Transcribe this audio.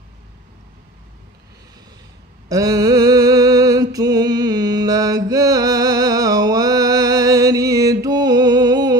أنتم لها واردون.